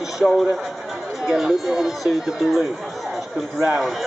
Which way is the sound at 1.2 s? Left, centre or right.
Centre.